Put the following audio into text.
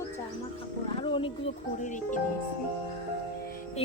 জামা কাপড় আরও অনেকগুলো ঘরে রেখে দিয়েছি।